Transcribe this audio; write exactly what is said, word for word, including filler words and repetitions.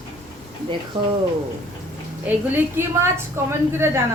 দেখো এগুলি কি মাছ, কমেন্ট করে জানা।